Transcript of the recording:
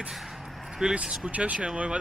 თბილისის ქუჩებს შემოემატა.